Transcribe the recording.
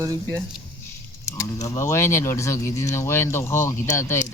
રૂપિયા. હોય ને 150 કીધી ને હોય ને તો 100 કીધા તો.